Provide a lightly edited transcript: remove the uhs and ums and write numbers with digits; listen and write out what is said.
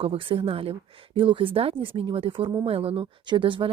Сигналів. Білухи здатні змінювати форму мелону, що дозволяє.